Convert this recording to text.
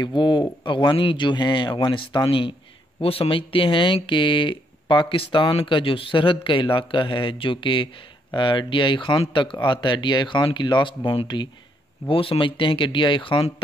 वो अफ़गानी जो हैं, अफ़गानिस्तानी, वो समझते हैं कि पाकिस्तान का जो सरहद का इलाका है जो कि DI Khan तक आता है, DI Khan की लास्ट बाउंड्री, वो समझते हैं कि DI Khan.